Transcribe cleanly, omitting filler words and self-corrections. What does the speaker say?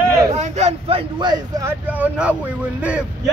And then find ways on how we will live.